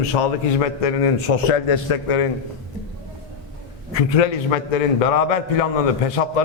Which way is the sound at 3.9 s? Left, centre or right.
Left.